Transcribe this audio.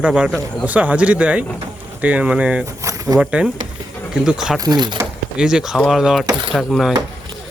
12টা অবশ্য হাজিরি দেয়, মানে ওভার টাইম, কিন্তু খাটনি, এই যে খাওয়া দাওয়া ঠিকঠাক নাই।